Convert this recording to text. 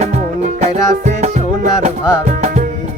মন কাইরাছে সোনার ভাবি।